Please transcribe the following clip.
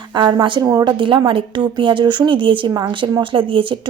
আর মাছের মুড়োটা দিলাম, আর একটু পেঁয়াজ রসুনই দিয়েছি, মাংসের মশলা দিয়েছি একটু।